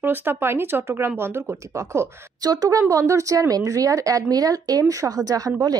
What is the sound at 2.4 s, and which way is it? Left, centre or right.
A woman's voice, right.